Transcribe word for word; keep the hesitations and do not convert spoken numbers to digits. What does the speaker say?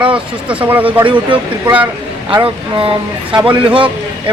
সুস্থ সবল গড়ি উঠুক, ত্রিপুরার আরও সাবলীল হোক।